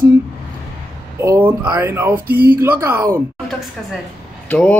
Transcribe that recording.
Und ein auf die Glocke hauen. Так сказать.